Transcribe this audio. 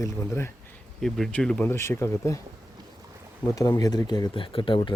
ಇಲ್ಲಿ ಬಂದರೆ ಈ ಬ್ರಿಡ್ಜು ಇಲ್ಲಿ ಬಂದರೆ ಶೇಕ್ ಆಗುತ್ತೆ ಮತ್ತು ನಮ್ಗೆ ಹೆದರಿಕೆ ಆಗುತ್ತೆ ಕಟ್ಟಾಗ್ಬಿಟ್ರೆ.